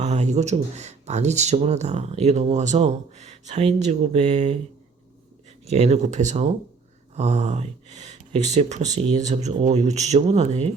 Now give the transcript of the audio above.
이거 좀 많이 지저분하다. 이거 넘어가서 4n제곱에 n을 곱해서 x에 플러스 2n 3승. 이거 지저분하네.